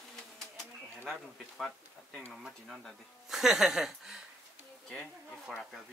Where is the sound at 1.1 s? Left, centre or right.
Centre.